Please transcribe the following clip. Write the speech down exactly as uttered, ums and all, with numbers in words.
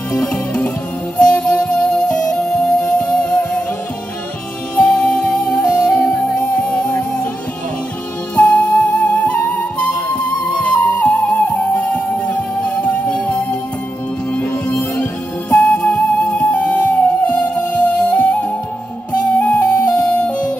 (no speech)